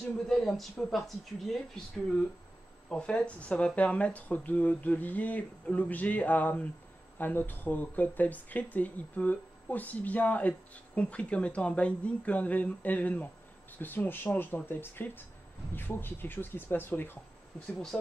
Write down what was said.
ngModel est un petit peu particulier puisque en fait ça va permettre de lier l'objet à notre code TypeScript et il peut aussi bien être compris comme étant un binding qu'un événement. Puisque si on change dans le TypeScript, il faut qu'il y ait quelque chose qui se passe sur l'écran. Donc c'est pour ça.